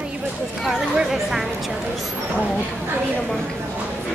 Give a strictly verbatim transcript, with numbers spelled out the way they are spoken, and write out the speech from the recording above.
Yearbook with Carly. We're gonna sign each other's. Oh. I need a marker.